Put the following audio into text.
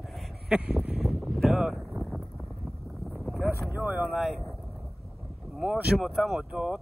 Dobro. Kažem njoj, onaj, možemo tamo do.